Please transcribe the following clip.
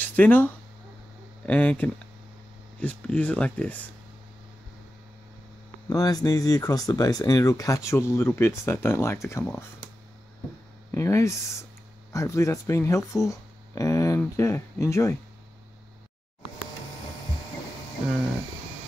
Thinner, and can just use it like this. Nice and easy across the base, and it'll catch all the little bits that don't like to come off. Anyways, hopefully that's been helpful, and yeah, enjoy.